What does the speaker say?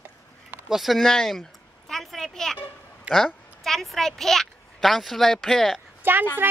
What's the name? ច័ន្ទស្រីភ័ក្រ Huh? ច័ន្ទស្រីភ័ក្រ Tan Srey Pek. ច័ន្ទស្រី។